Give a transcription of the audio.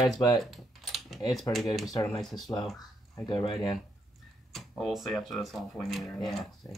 But it's pretty good if you start them nice and slow. I go right in. Well, we'll see after this one if we need it or not. Yeah. See.